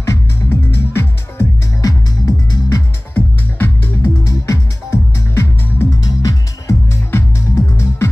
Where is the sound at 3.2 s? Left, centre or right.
Left.